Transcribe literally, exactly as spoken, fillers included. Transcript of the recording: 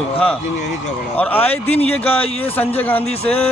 हाँ, और आए दिन ये ये संजय गांधी से।